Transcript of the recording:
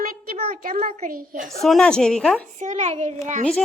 મિટ્ટી બહુ ચમકડી છે. સોના જેવી કા? સોના જેવી, હા. નીચે.